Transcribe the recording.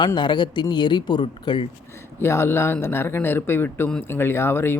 நரகத்தின் எரிபொருட்கள். யா அல்லாஹ், இந்த நரக நெருப்பை விட்டும் எங்கள் யாவரையும்.